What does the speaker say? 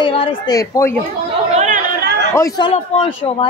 Llevar este pollo. Hoy solo pollo va.